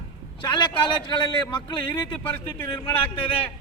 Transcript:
ಶಾಲೆ ಕಾಲೇಜುಗಳಲ್ಲಿ ಮಕ್ಕಳು ಈ ರೀತಿ ಪರಿಸ್ಥಿತಿ ನಿರ್ಮಾಣ ಆಗ್ತಾ ಇದೆ.